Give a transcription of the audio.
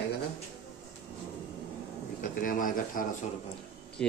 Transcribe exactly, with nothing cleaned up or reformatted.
आएगा ये कतरे में आएगा अठारह सौ रुपये।